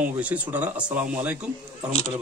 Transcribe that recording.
বেশি ছোটরা। আসসালামু আলাইকুম ওয়া রাহমাতুল্লাহি।